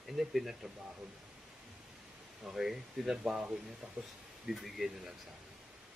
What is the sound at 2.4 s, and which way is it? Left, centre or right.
Speech, centre.